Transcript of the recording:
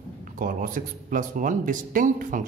Cos x plus 1 distinct function.